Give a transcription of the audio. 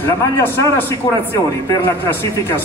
La maglia Sara Assicurazioni per la classifica.